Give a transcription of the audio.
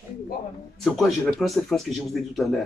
C'est pourquoi je reprends cette phrase que je vous ai dit tout à l'heure.